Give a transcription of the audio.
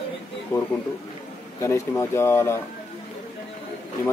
కోరుకుంటూ గణేష్ నిమజ్జనాల.